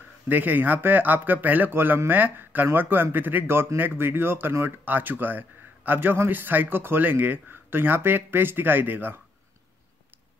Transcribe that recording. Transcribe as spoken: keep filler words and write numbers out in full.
देखिए यहाँ पे आपके पहले कॉलम में convert to M P three dot net video convert आ चुका है। अब जब हम इस साइट को खोलेंगे तो यहाँ पे एक पेज दिखाई देगा।